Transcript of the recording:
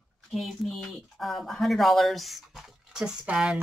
Gave me $100 to spend.